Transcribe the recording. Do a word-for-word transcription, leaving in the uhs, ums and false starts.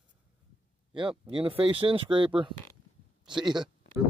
Yep, Uniface Endscraper. See ya.